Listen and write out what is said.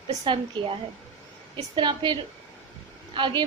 पसंद किया है। इस तरह फिर आगे।